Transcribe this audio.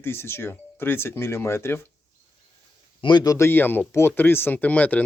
2030 мм. Ми додаємо по 3 см.